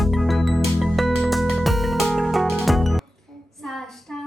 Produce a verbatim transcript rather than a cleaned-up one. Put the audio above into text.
साष्टांग.